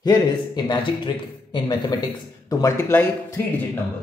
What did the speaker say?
Here is a magic trick in mathematics to multiply 3-digit numbers.